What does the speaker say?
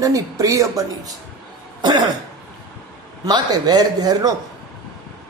પ્રિય બની છે. માટે વેર ઝેરનો.